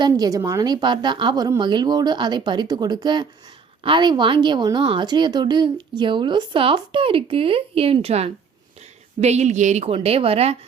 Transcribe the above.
தன் எஜமானனை பார்த்த அவரும் மகிழ்வோடு அதை பறித்து கொடுக்க, அதை வாங்கியவனும் ஆச்சரியத்தோடு எவ்வளோ சாஃப்டா இருக்கு என்றான். வெயில் ஏறிக்கொண்டே வர.